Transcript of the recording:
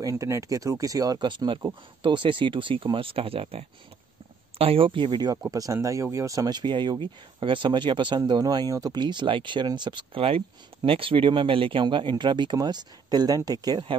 Internet के through किसी और कस्टमर को, तो उसे C2C commerce कहा जाता है। I hope ये वीडियो आपको पसंद आई होगी और समझ भी आई होगी। अगर समझ या पसंद दोनों आई हो तो please like, share and subscribe. Next video में मैं लेके आऊँगा intra B commerce. Till then take care, have.